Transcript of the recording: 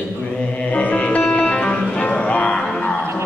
Grave.